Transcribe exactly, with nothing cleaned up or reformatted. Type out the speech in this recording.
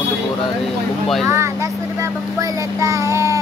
கொண்டு போகிறாரு மும்பையில். हाँ, दस रुपया बम्बई लेता है।